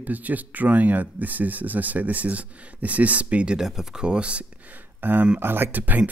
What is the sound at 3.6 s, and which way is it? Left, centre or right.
Speech, centre.